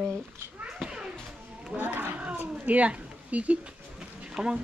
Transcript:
Mira, Kiki. Come on.